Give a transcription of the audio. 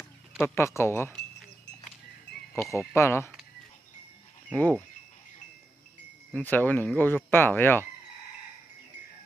Paj paj qaum os, qaum qaum paj los. Ub, ntxhais ua niam nkauj zuag paj yog.